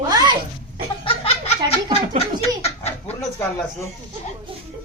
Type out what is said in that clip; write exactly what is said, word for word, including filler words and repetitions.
चड्डी काय तुझी? अरे पूर्णच काढला असो.